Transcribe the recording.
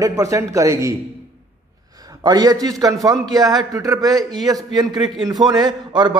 100% करेगी। और यह चीज़ कंफर्म किया है ट्विटर पे ESPN Cricinfo ने और।